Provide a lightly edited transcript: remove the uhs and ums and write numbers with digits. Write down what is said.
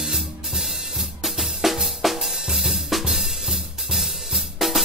(no speech)